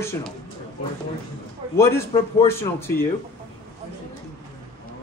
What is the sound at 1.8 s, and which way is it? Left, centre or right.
A man's voice, centre.